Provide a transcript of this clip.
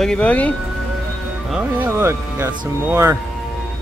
Boogie Boogie? Oh yeah, look, we got some more.